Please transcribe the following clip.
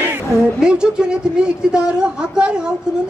Mevcut yönetimi, iktidarı Hakkari halkının